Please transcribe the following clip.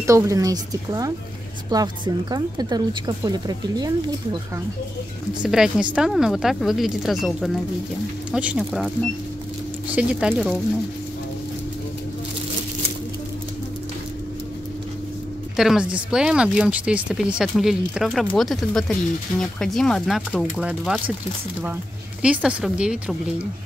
Изготовленные из стекла, сплав цинка, это ручка, полипропилен и ПВХ. Собирать не стану, но вот так выглядит разобранном виде. Очень аккуратно. Все детали ровные. Термос с дисплеем, объем 450 мл, работает от батарейки. Необходима одна круглая, 20-32. 349 рублей.